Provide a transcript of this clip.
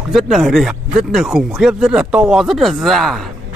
Rất là đẹp, rất là khủng khiếp, rất là to, rất là già.